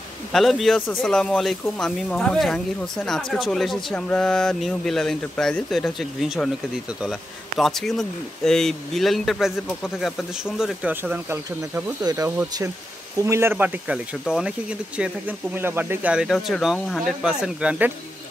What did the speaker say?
Hello viewers, আসসালামু আলাইকুম। আমি মোহাম্মদ জাহাঙ্গীর হোসেন। আজকে চলে এসেছি আমরা নিউ বিলাল এন্টারপ্রাইজে। তো এটা হচ্ছে গ্রিন স্বর্ণকে দ্বিতীয়তলা। তো আজকে কিন্তু এই বিলাল এন্টারপ্রাইজের পক্ষ থেকে আপনাদের সুন্দর একটা অসাধারণ কালেকশন দেখাবো। তো এটা হচ্ছে কুমিল্লার বাটিক কালেকশন। তো অনেকেই কিন্তু চেয়ে থাকেন কুমিল্লা বাটিক, আর এটা হচ্ছে রং 100% গ্রান্টেড।